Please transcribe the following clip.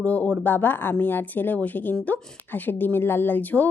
ওর বাবা, আমি আর ছেলে বসে কিন্তু হাঁসের ডিমের লাল লাল ঝোল।